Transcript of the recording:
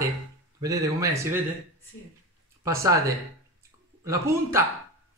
Vedete com'è? Si vede? Sì. Passate la punta.